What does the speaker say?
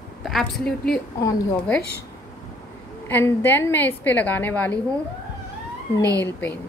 तो absolutely on your wish. And then मैं इस पर लगाने वाली हूँ नेल पेंट।